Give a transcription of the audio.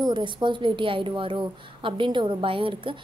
ஒரு ரெஸ்பான்சிபிலிட்டி ஆகிடுவாரோ அப்படின்ற ஒரு பயம் இருக்குது.